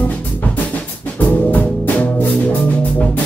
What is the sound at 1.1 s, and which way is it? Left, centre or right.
Music, left.